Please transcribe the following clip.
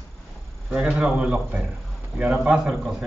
Pero hay que se lo comen los perros. Y ahora paso el coseno.